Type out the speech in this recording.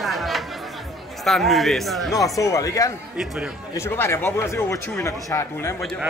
Stuntművész. Na, szóval igen. Itt vagyok. És akkor várjál, Babu, az jó, hogy súlynak is hátul, nem? Vagy